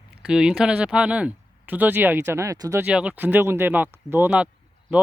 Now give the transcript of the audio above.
그 인터넷에 파는 두더지 약 있잖아요. 두더지 약을 군데군데 막 넣어.